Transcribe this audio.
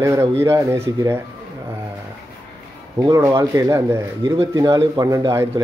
தலைவரை உயிராக நேசிக்கிற உங்களோட வாழ்க்கையில் அந்த 24/12.